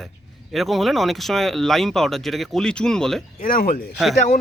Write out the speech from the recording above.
এরকম হলে না অনেকের সময় লাইম পাউডার, যেটাকে কলি চুন বলে, এরকম হলে সেটা।